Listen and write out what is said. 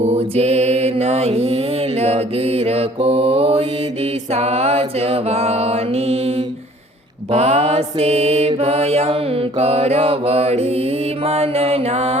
સૂઝે નહીં લગીર કોઈ દિશા જવાની, ભાસે ભયંકર વળી મનના.